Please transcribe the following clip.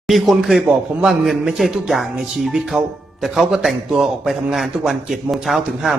มีคนเคยบอกผมว่าเงินไม่ใช่ทุกอย่างในชีวิตเขา แต่เขาก็แต่งตัวออกไปทำงานทุกวัน7โมงเช้าถึง5